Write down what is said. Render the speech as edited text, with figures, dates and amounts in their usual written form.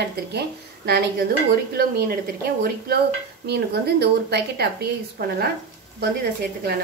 எடுத்திருக்கேன். நான் இன்னைக்கு வந்து 1 கிலோ மீன் எடுத்திருக்கேன். 1 கிலோ மீனுக்கு வந்து இந்த ஒரு பேக்கெட் அப்படியே யூஸ் பண்ணலாம். இப்போ வந்து இதை சேர்த்துக்கலாம்.